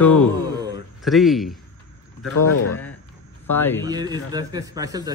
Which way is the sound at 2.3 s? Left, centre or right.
Left.